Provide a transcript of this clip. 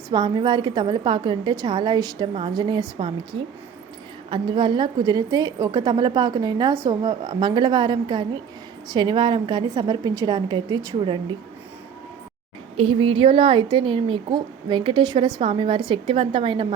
స్వామివారికి తమలపాకులు అంటే చాలా ఇష్టం ఆంజనేయ స్వామికి. అందువల్ల కుదిరితే ఒక తమలపాకునైనా మంగళవారం కానీ శనివారం కానీ సమర్పించడానికైతే చూడండి. ఈ వీడియోలో అయితే నేను మీకు వెంకటేశ్వర స్వామివారి శక్తివంతమైన.